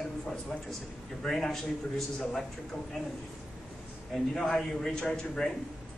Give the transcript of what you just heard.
It before, it's electricity. Your brain actually produces electrical energy. And you know how you recharge your brain?